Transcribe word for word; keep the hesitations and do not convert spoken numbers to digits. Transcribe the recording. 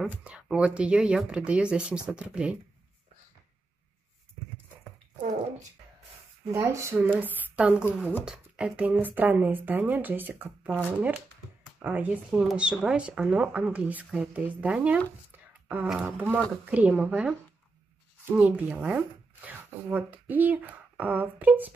Вот ее я продаю за семьсот рублей. Дальше у нас Tanglewood. Это иностранное издание Джессика Палмер. Если я не ошибаюсь, оно английское, это издание. Бумага кремовая, не белая. Вот. И, в принципе,